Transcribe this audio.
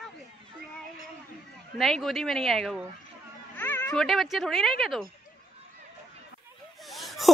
नहीं, गोदी में नहीं आएगा वो, छोटे बच्चे थोड़ी नहीं क्या तो।